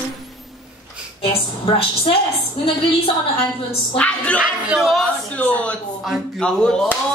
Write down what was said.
Yes, brushes. Nung nag-release ako ng Antlers. Antlers! Antlers! Ako.